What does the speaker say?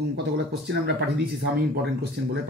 কতগুলো কোশ্চেন আমরা পাঠিয়ে দিয়েছি, সাম ইম্পর্টেন্ট কোশ্চেন বলে।